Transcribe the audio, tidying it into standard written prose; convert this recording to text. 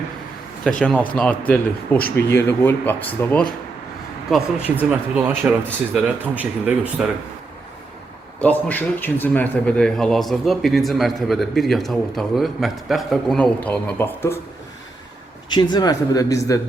Pilləkənin altına addelli boş bir yerdə qoyulub, qapısı da var. Qalxırıq ikinci mərtəbədə olan şəraiti sizlərə tam şəkildə göstərim. Qalxmışıq ikinci mərtəbədəyik hal-hazırda. Birinci mərtəbədə bir yataq otağı, mətbəx və qonaq otağına baxdıq. İkinci mərtəbədə bizdə.